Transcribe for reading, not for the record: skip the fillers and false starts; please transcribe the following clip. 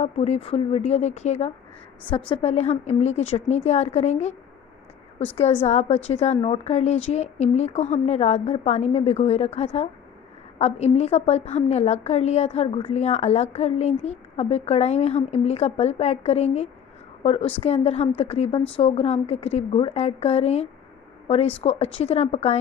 पूरी full video देखिएगा। सबसे पहले हम इमली की चटनी तैयार करेंगे। उसके अज्जा आप अच्छी तरह नोट कर लीजिए। इमली को हमने रात भर पानी में भिगोए रखा था। अब इमली का पल्प हमने अलग कर लिया था और गुठलियाँ अलग कर ली थी। अब एक कढ़ाई में हम इमली का पल्प ऐड करेंगे और उसके अंदर हम तकरीबन 100 ग्राम के करीब गुड़ ऐड कर रहे हैं और इसको अच्छी तरह पकाएं।